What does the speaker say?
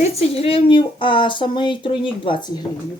30 гривнів, а самий тройник 20 гривнів.